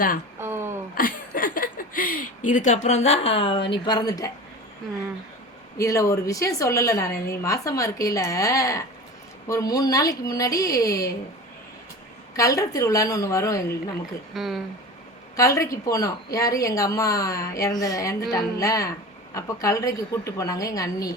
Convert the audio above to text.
ஓ. இதுக்கப்புறம் தான் நீ பிறந்துட்ட. இதில் ஒரு விஷயம் சொல்லலை நான். நீ மாசமாக இருக்கையில் ஒரு 3 நாளைக்கு முன்னாடி கல்ற திருவிழான்னு ஒன்று வரும் எங்களுக்கு நமக்கு. கல்றைக்கு போனோம். யார்? எங்கள் அம்மா இறந்துட்டாங்கல்ல, அப்போ கல்றைக்கு கூப்பிட்டு போனாங்க எங்கள் அண்ணி.